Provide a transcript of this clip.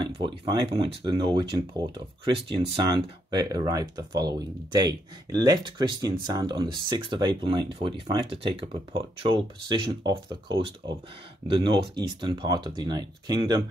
1945 and went to the Norwegian port of Kristiansand, where it arrived the following day. It left Kristiansand on the 6th of April 1945 to take up a patrol position off the coast of the northeastern part of the United Kingdom.